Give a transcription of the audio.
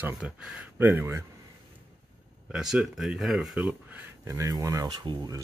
Something. But anyway, that's it. There you have it, Philip. And anyone else who is.